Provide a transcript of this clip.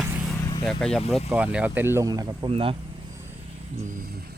เดี๋ยวขยับรถก่อนเดี๋ยวเอาเต็นท์ลงนะครับผมนะ